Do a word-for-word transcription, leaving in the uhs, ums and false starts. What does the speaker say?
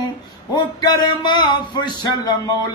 او ڪري معاف شل مولا.